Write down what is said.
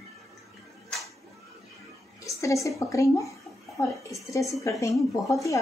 इस तरह से पकड़ेंगे और इस तरह से कर देंगे। बहुत ही।